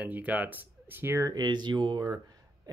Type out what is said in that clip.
And you got, here is your